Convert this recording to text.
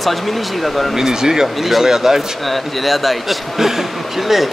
Só de mini giga agora, né? Mini giga? Mini geleia diet? É, geleia diet. Chile.